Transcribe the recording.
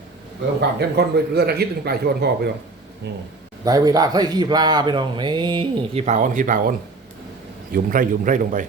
เพิ่มความเข้มข้นด้วยเกลือสักนิดหนึ่งปลายช้อนพอพี่น้อง ได้เวลาใส่ขี้ปลาพี่น้องนี่ขี้ปลาอ่อนขี้ปลาอ่อน หยุมไส้หยุมไส้ลงไป